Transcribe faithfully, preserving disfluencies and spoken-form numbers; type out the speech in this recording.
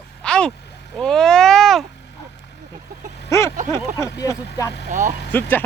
เอาโอ้ เบียร์สุดจัด สุดจัด